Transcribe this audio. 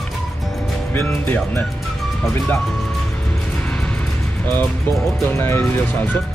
Viên điểm này và viên đậm. Bộ ốp tường này thì được sản xuất.